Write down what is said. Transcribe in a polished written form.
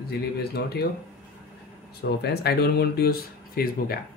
Zlib is not here. So friends, I don't want to use Facebook app.